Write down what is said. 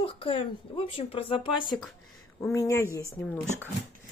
Легкая. В общем, про запасик у меня есть немножко.